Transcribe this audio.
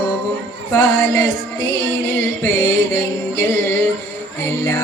ഫലസ്തീനിൽ പെയ്തെങ്കിൽ.